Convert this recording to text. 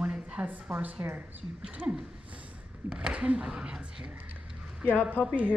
When it has sparse hair, so you pretend. You pretend like it has hair. Yeah, puppy hair.